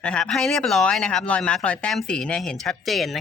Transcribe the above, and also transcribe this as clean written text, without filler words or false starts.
นะครับ ให้เรียบร้อยนะครับ รอย mark รอยแต้มสีเนี่ยเห็นชัดเจนนะ